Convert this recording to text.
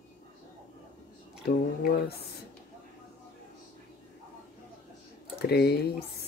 2, 3.